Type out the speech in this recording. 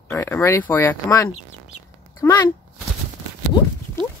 All right, I'm ready for you. Come on. Come on. Whoop, whoop.